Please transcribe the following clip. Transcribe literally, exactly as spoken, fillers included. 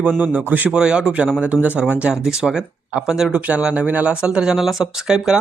बंधूंनो, कृषी पोरं या यूट्यूब चॅनलमध्ये तुमच्या सर्वांचे हार्दिक स्वागत. आपण जर यूट्यूब चॅनलला नवीन आला असाल तर चॅनलला सबस्क्राईब करा.